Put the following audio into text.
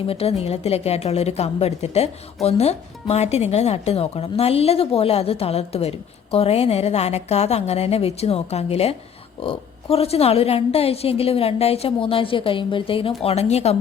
Metre നീളത്തിലൊക്കെ ആയിട്ടുള്ളൊരു കമ്പെടുത്തിട്ട് ഒന്ന് മാറ്റി നിങ്ങൾ നട്ട് നോക്കണം. നല്ലതുപോലെ അത് തളിർത്ത് വരും. കുറേ നേരം അത് അനക്കാതെ അങ്ങനെ തന്നെ വെച്ച് നോക്കാമെങ്കിൽ കുറച്ച് നാൾ, രണ്ടാഴ്ചയെങ്കിലും, രണ്ടാഴ്ച മൂന്നാഴ്ച കഴിയുമ്പോഴത്തേക്കിനും ഉണങ്ങിയ കമ്പ്.